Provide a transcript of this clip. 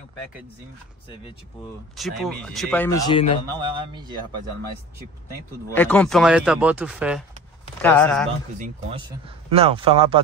Um packagezinho, você vê tipo AMG, tipo AMG, né? Ela não é uma AMG, rapaziada, mas tipo, tem tudo. É completa, bota fé. Caralho. Esses bancos em concha. Não, falar pra